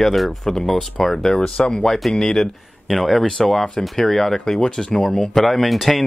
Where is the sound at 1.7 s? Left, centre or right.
Centre.